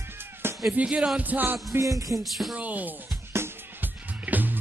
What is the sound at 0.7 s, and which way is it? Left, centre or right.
Music, right.